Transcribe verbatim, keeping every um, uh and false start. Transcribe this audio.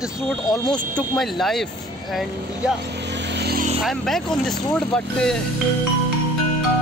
This road almost took my life, and yeah, I'm back on this road, but uh,